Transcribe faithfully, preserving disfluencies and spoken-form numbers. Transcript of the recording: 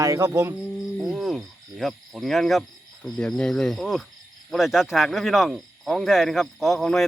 ครับผมโอ้นี่ครับผลงานครับ ตัวแบบใหญ่เลย โอ้บ่ได้จัดฉากนะพี่น้องของแท้นี่ครับกอของหน่วย